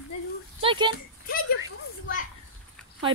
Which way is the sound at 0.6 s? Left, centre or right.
Centre.